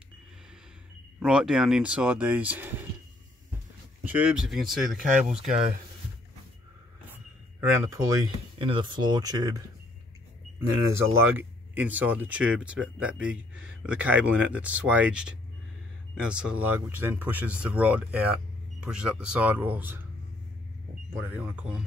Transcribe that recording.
Right down inside these tubes, if you can see, the cables go around the pulley into the floor tube, and then there's a lug inside the tube. It's about that big, with a cable in it that's swaged. Now the sort of lug, which then pushes the rod out, pushes up the sidewalls, whatever you want to call them.